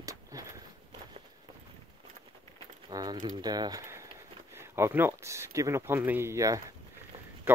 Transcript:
And I've not given up on the